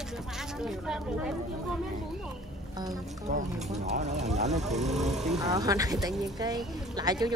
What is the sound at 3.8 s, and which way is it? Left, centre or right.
Speech, centre.